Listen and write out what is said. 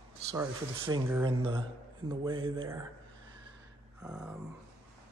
Sorry for the finger in the way there.